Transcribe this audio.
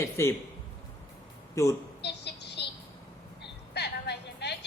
70 จุด 74 แต่ทำไมฉันได้